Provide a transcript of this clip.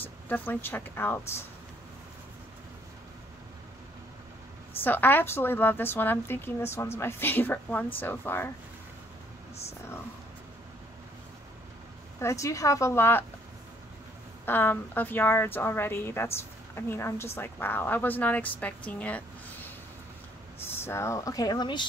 Definitely check out. So I absolutely love this one. I'm thinking this one's my favorite one so far. So, but I do have a lot of yards already. That's, I mean, I'm just like, wow, I was not expecting it. So, okay, let me